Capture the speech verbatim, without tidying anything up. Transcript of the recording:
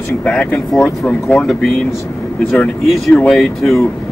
Back and forth from corn to beans? Is there an easier way to